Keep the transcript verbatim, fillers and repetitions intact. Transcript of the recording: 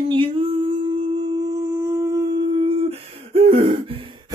You.